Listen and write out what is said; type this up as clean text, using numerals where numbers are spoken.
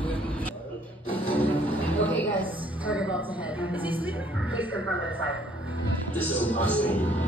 Okay, guys, target vault's ahead. Is he sleeping? He's confirmed inside. This is impossible.